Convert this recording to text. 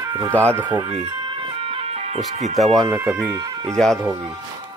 रुदाद होगी, उसकी दवा न कभी ईजाद होगी।